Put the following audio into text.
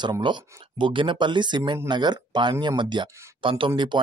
సంవత్సరంలో బొగ్గినపల్లి సిమెంట్ నగర్ పాణ్యం మధ్య 19.